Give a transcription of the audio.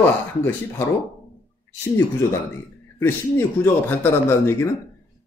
한 것이 바로 심리 구조다는 얘기. 그래서 심리 구조가 발달한다는 얘기는